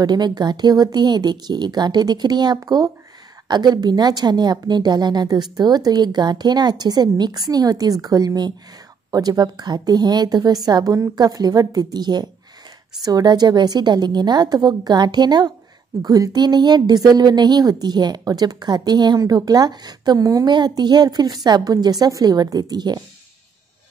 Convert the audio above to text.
सोडे में गांठें होती हैं, देखिए ये गांठें दिख रही हैं आपको। अगर बिना छाने आपने डाला ना दोस्तों तो ये गांठें ना अच्छे से मिक्स नहीं होती इस घोल में, और जब आप खाते हैं तो फिर साबुन का फ्लेवर देती है। सोडा जब ऐसे डालेंगे ना तो वो गांठें ना घुलती नहीं है, डिजोल्व नहीं होती है, और जब खाते हैं हम ढोकला तो मुंह में आती है और फिर साबुन जैसा फ्लेवर देती है।